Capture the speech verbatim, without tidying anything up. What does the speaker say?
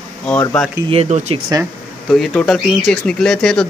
और बाकी ये दो चिक्स हैं। तो ये टोटल तीन चिक्स निकले थे, तो।